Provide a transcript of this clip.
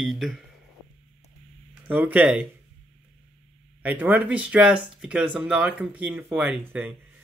Okay. I don't have to be stressed because I'm not competing for anything.